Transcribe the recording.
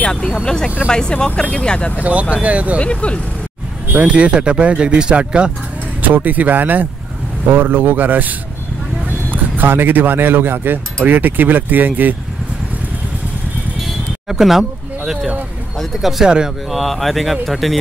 आती। हम लोग सेक्टर 22 से वॉक करके भी आ जाते हैं। अच्छा, वॉक करके आ जाते हो? बिल्कुल। फ्रेंड्स ये सेटअप है जगदीश चाट का, छोटी सी वैन है और लोगों का रश, खाने के दीवाने हैं लोग यहाँ के। और ये टिक्की भी लगती है इनकी। आपका नाम? आदित्य। आदित्य, कब से आ रहे हो यहाँ पे? I think I 13।